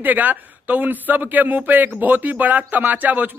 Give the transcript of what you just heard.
देगा तो उन सब के मुंह पे एक बहुत ही बड़ा तमाचा।